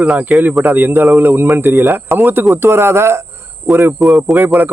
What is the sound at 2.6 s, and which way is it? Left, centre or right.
Speech, right.